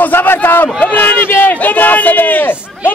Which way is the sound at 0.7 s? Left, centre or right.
Left.